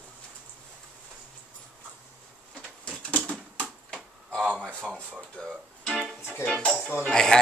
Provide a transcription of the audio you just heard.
Oh, my phone fucked up. It's okay. It's going I had.